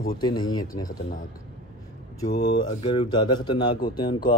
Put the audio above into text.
होते नहीं हैं इतने ख़तरनाक। जो अगर ज़्यादा ख़तरनाक होते हैं उनको।